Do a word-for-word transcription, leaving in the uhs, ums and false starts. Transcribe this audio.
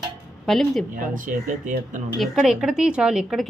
పళ్ళెం తిప్పుకోవాలి. షేపే తీస్తాను. ఇక్కడ ఇక్కడ తీ చాలు ఇక్కడ.